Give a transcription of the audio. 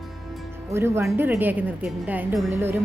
ഒരു വണ്ടി റെഡിയാക്കി നിർത്തിയിട്ടുണ്ട്. അതിന്റെ ഉള്ളിൽ ഒരു